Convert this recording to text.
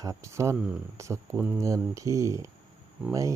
ครับซ่อนสกุลเงินที่ ไม่